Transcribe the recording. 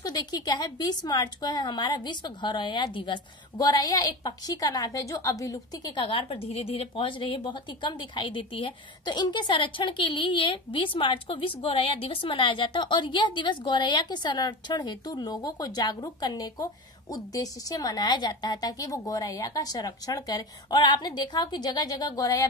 को देखिए क्या है, 20 मार्च को है हमारा विश्व गौरैया दिवस। गौरैया एक पक्षी का नाम है जो अविलुप्ति के कगार पर धीरे धीरे पहुंच रही है, बहुत ही कम दिखाई देती है। तो इनके संरक्षण के लिए ये 20 मार्च को विश्व गौरैया दिवस मनाया जाता है और यह दिवस गौरैया के संरक्षण हेतु लोगों को जागरूक करने को उद्देश्य से मनाया जाता है ताकि वो गौरैया का संरक्षण करे। और आपने देखा हो कि जगह जगह गौरैया।